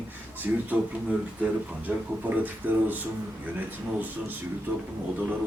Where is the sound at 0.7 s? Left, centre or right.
Right.